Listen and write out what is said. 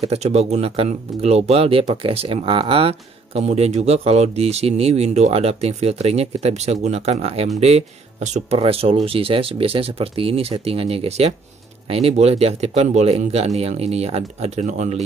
Kita coba gunakan global, dia pakai SMAA. Kemudian juga kalau di sini window adapting filteringnya kita bisa gunakan AMD super resolusi. Saya biasanya seperti ini settingannya guys ya. Nah, ini boleh diaktifkan, boleh enggak nih yang ini ya, Adreno only.